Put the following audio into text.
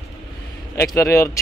Eksterior.